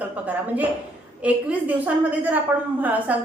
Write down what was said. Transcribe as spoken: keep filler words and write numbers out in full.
संकल्प करा. म्हणजे एकवीस दिवसांमध्ये जर आपण.